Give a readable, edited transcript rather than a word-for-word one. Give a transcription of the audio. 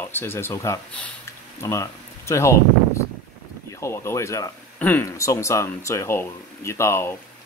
谢谢收看。那么最后，以后我都会这样送上最后一道。